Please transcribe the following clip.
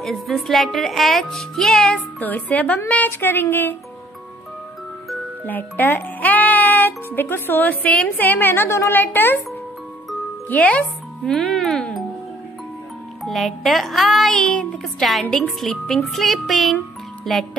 Is this letter H? Yes. तो इसे अब हम मैच करेंगे। लेटर एच, देखो so same same है ना दोनों letters. Yes. Letter I, देखो standing, sleeping, sleeping. Letter